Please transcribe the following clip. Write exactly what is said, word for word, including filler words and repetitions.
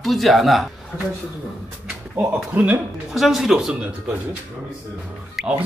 나쁘지 않아. 화장실이 어, 아, 그러네? 화장실이 없었네, 여태까지. 여기 있어요. 아,